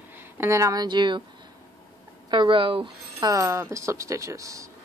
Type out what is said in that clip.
And then I'm going to do a row of the slip stitches.